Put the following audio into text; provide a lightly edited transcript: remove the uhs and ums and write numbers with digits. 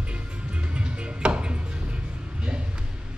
Yeah.